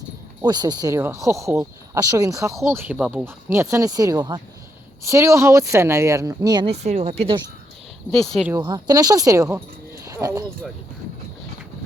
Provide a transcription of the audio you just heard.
Ось ось Серега, хохол. А що він хохол хіба був? Ні, це не Серега. Серега оце, напевно. Ні, не Серега, підожди. Де Серега? Ти знайшов Серегу? А, воно ззаді.